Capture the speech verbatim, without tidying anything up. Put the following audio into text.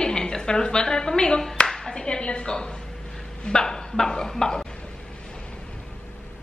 Diligencias, pero los voy a traer conmigo, así que let's go. Vamos, vámonos, vámonos.